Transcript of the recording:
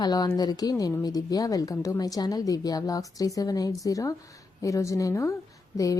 Hello అందరికీ, నేను మీ Divya. Welcome to my channel Divya vlogs 3780. ఈరోజు నేను దేవి